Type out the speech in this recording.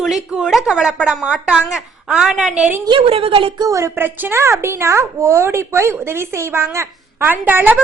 துளி கூட கவலைப்பட மாட்டாங்க. ஆனா நெருங்கிய உறவுகளுக்கு ஒரு பிரச்சனை அப்படின்னா ஓடி போய் உதவி செய்வாங்க. அந்த அளவு.